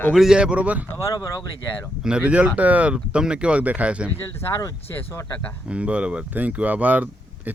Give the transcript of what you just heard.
ઓગળી જાય બરોબર? બરોબર ઓગળી જાય. અને રિઝલ્ટ તમને કેવા દેખાય છે એમ? રિઝલ્ટ સારું જ છે, 100%. બરોબર, thank you, આભાર.